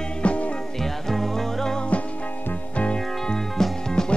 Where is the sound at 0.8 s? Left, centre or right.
Centre.